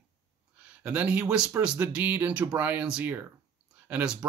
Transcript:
And then he whispers the deed into Brian's ear. And as